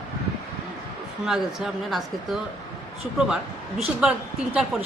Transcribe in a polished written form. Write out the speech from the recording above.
শোনা গেছে আপনার আজকে তো শুক্রবার, বৃহস্পতিবার 3টার পরে।